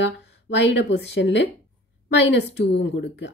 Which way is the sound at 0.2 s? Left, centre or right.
Left.